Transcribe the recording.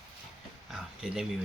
อ้าว จะได้มี